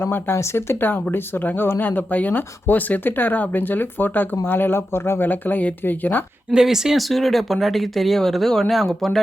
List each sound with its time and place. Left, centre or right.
0.0 s speech: left
0.8 s speech: left
5.2 s speech: left
6.5 s speech: centre
7.1 s speech: centre